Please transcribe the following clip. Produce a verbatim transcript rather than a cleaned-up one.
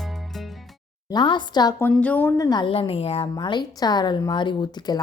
லாஸ்ட்டாக கொஞ்சோண்டு நல்லெண்ணெயை மலைச்சாரல் மாதிரி ஊற்றிக்கலாம்.